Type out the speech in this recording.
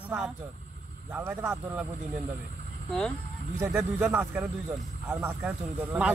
পাঁচজন জাল বাইতে পাঁচজন লাগবে দিন ভাবে। হ্যাঁ, দুই সাইডে দুইজন, মাঝখানে দুইজন, আর মাঝখানে থরি ধর।